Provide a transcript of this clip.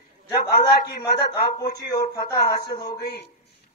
जब अल्लाह की मदद आ पहुंची और फतह हासिल हो गई।